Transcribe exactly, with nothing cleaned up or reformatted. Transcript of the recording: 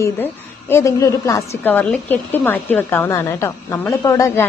ചെയ്ത് ഏതെങ്കിലും ഒരു പ്ലാസ്റ്റിക് കവറിൽ കെട്ടി മാറ്റി വെക്കാവുന്നതാണ് കേട്ടോ. നമ്മളിപ്പോൾ ഇവിടെ.